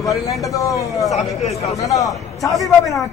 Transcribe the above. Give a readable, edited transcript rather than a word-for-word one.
বাড়ির লাইনটা তো না, চাবি পাবে না।